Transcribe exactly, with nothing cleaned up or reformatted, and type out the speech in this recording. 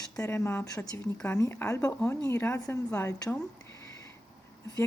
Czterema przeciwnikami, albo oni razem walczą w.